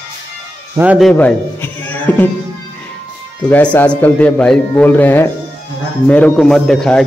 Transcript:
हाँ देव भाई। तो गाइस आजकल देव भाई बोल रहे हैं मेरे को मत दिखाया।